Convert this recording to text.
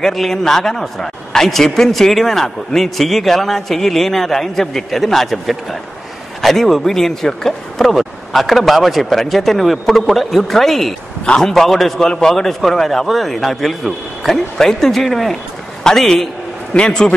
లేని నాకనవసరం. ఆయన చెప్పింది చేయడమే నాకు. నేను చెయ్యగలనా చెయ్యలేనా అది ఆయన సబ్జెక్ట్, అది నా సబ్జెక్ట్ కాదు. అది ఒబీడియన్స్ యొక్క ప్రభుత్వం. అక్కడ బాబా చెప్పారు. అంచేతే నువ్వు ఎప్పుడు కూడా you try. అహం పోగొట్టేసుకోవాలి, పోగొట్టేసుకోవడం అది అవ్వదు, అది నాకు తెలుసు, కానీ ప్రయత్నం చేయడమే. అది నేను చూపి.